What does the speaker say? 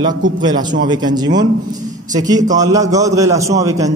Allah koup relasion avek enn dimoun, se ki kan Allah gard relasion avek enn